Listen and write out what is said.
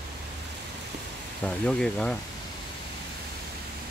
자, 여기가.